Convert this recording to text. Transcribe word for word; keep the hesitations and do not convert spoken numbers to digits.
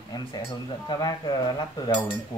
Em sẽ hướng dẫn các bác lắp từ đầu đến cuối.